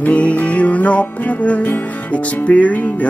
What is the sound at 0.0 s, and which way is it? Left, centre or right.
Music, left.